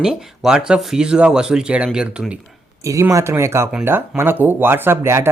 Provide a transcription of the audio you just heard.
WhatsApp ఫీజుగా వసూలు చేయడం జరుగుతుంది. ఇది మాత్రమే కాకుండా మనకు వాట్సాప్ డేటా.